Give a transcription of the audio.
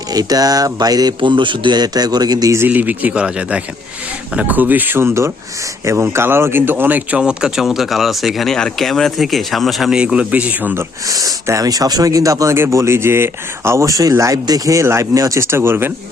এটা বাইরে 1500-2000 টাকা করে কিন্তু ইজিলি বিক্রি করা যায়। দেখেন মানে খুবই সুন্দর এবং কালারও কিন্তু অনেক চমৎকার চমৎকার কালার আছে এখানে। আর ক্যামেরা থেকে সামনাসামনি এগুলো বেশি সুন্দর। তাই আমি সবসময় কিন্তু আপনাদেরকে বলি যে অবশ্যই লাইভ দেখে লাইভ নেওয়ার চেষ্টা করবেন।